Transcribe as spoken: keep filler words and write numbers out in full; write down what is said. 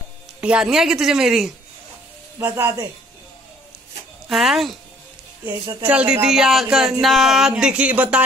याद नहीं आएगी तुझे मेरी? बता दे। हैं? यही तो तेरा चल दीदी, या करना दिखी बता।